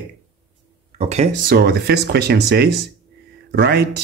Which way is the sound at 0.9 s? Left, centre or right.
Right.